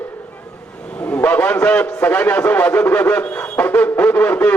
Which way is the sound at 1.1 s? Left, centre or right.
Left.